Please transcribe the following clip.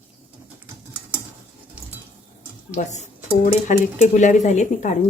बस थोडे हलके गुलाबी झालेत, मी काढून.